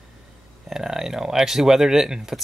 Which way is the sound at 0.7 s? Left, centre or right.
Centre.